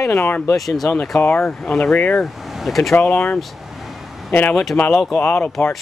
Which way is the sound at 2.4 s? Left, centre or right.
Centre.